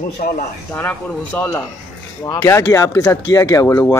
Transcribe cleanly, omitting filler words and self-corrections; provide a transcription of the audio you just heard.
भूसौला, दानापुर भूसौला। वहाँ क्या किया आपके साथ, किया क्या वो लोग वहाँ?